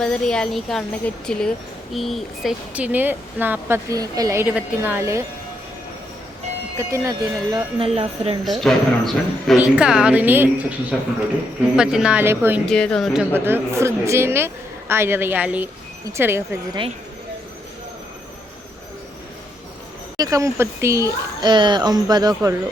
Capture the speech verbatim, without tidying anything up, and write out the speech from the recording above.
മുപ്പത് റിയാലിന് ഈ കാണുന്ന കെറ്റില്. ഈ സെറ്റിന് നാൽപ്പത്തി അല്ല എഴുപത്തിനാല്. ഒക്കത്തിന് അതിന് നല്ല നല്ല ഓഫറുണ്ട്. ഈ കാറിന് മുപ്പത്തിനാല് പോയിൻറ്റ് തൊണ്ണൂറ്റൊമ്പത്. ഫ്രിഡ്ജിന് ആയിരം റിയാല്, ഈ ചെറിയ ഫ്രിഡ്ജിനെ ഒക്കെ മുപ്പത്തി ഒമ്പതൊക്കെ ഉള്ളൂ.